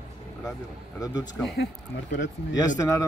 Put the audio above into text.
Radila, raduckala. Marko, reci mi. Jeste naravno.